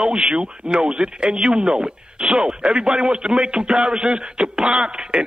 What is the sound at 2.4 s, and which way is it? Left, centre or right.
Speech, right.